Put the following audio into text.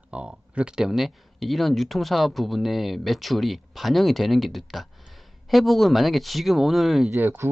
그렇기 때문에 이런 유통사업 부분의 매출이 반영이 되는 게 늦다. 회복은 만약에 지금 오늘 이제